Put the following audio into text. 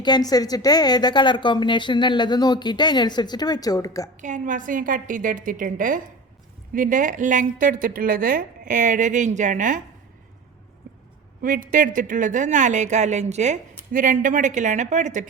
അനുസരിച്ചിട്ട് ഏതാ colour combination എന്നുള്ളത് നോക്കിയിട്ട് അതിനനുസരിച്ചിട്ട് വെച്ച് കൊടുക്കുക. ക്യാൻവാസ് ഞാൻ കട്ട് ചെയ്തെടുത്തിട്ടുണ്ട്. ഇതിന്റെ ലെങ്ത് എടുത്തിട്ടുള്ളത് 7.5 ഇഞ്ചാണ്. വിഡ്ത്ത് എടുത്തിട്ടുള്ളത് 4.25 ഇഞ്ച്. ഇത് രണ്ട് മടക്കിലാണ് ഇപ്പോൾ എടുത്തിട്ടുള്ളത്.